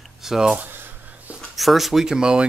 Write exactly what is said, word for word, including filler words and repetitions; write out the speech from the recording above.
So first week of mowing.